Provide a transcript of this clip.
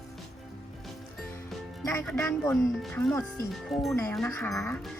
ได้ด้านบนทั้งหมด 4 คู่แล้วนะคะ